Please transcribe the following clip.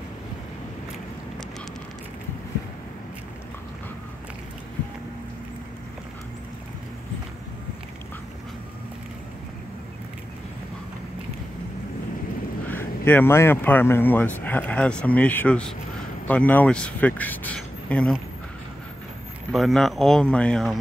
Yeah, my apartment has some issues, but now it's fixed, you know. But not all my